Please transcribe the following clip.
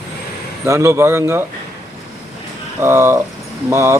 దానిలో భాగంగా మా